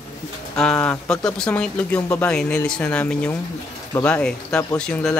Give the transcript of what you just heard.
Pagtapos ng mga itlog yung babae, nilis na namin yung babae. Tapos yung lalaki.